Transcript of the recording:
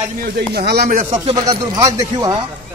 आदमी मोहल्ला में सबसे बड़का दुर्भाग्य देखियौ अहाँ।